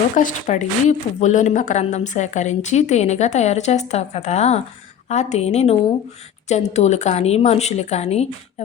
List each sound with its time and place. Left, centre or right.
0.2 s a woman's voice: left